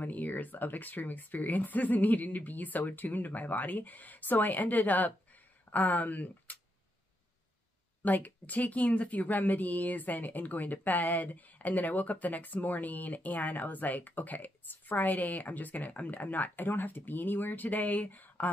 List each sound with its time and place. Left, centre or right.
0.0 s speech: left
8.0 s speech: left